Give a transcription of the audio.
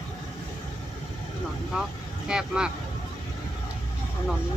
ถนนเขาแคบมาก ถนน